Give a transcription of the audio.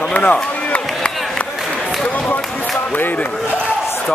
Coming up. Waiting.